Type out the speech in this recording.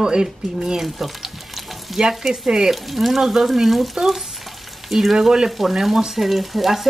El pimiento, ya que se unos 2 minutos, y luego le ponemos la